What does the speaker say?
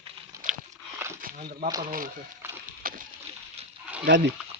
અંદર બાપાનું ઓલું છે. ગાદી.